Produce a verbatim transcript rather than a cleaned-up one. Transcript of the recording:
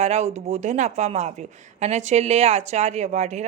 દ્વારા ઉદ્બોધન આપવામાં આવ્યું અને છેલ્લે આચાર્ય વાઢેરા.